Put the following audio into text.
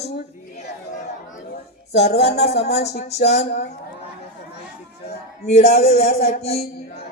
सर्वांना समान शिक्षण मिळावे यासाठी.